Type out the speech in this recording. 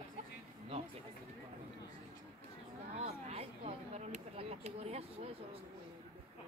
No, no, dai, cosa, però lì per la categoria sua è solo lui.